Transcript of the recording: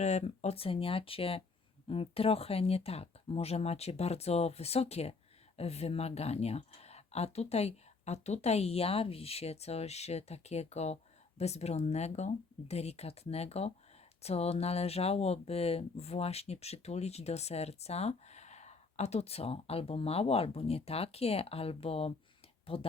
Oceniacie trochę nie tak. Może macie bardzo wysokie wymagania, a tutaj jawi się coś takiego bezbronnego, delikatnego, co należałoby właśnie przytulić do serca. A to co? Albo mało, albo nie takie, albo